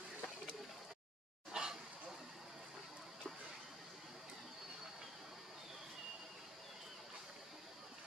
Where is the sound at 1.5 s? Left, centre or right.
Right.